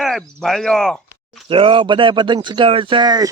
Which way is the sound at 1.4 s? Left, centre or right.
Right.